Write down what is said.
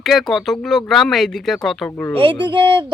কতগুলো গ্রাম, এইদিকে কতগুলো? এইদিকে।